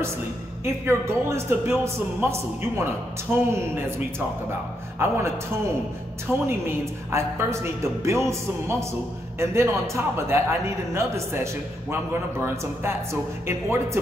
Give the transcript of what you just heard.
Firstly, if your goal is to build some muscle, you want to tone, as we talk about. I want to tone. Toning means I first need to build some muscle, and then on top of that, I need another session where I'm going to burn some fat. So in order to